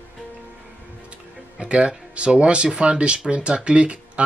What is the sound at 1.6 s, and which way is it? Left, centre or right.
Speech, right.